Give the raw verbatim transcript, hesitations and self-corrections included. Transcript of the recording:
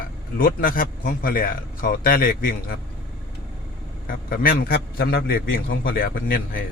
หลุดนะครับของพ่อแหล่เขาแต่เลขวิ่งครับ ครับก็แม่นครับสำหรับเลขวิ่งของพ่อแหล่เพิ่นเน้นให้